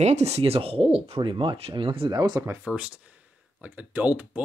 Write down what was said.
Fantasy as a whole, pretty much. I mean, like I said, that was like my first like adult book.